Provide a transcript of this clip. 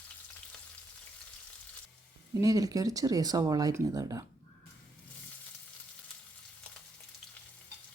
ഇനി ഇതിലേക്ക് ഒരു ചെറിയ സവാള അരിഞ്ഞത് ഇടാം.